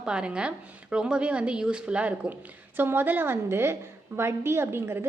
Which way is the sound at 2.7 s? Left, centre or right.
Right.